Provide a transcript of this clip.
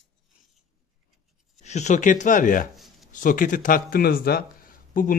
Şu soket var ya, soketi taktığınızda bu bunu